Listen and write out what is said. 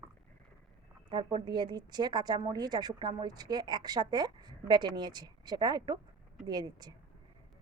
তারপর দিয়ে দিচ্ছে কাঁচামরিচ আর শুকনা মরিচকে একসাথে বেটে নিয়েছে, সেটা একটু দিয়ে দিচ্ছে।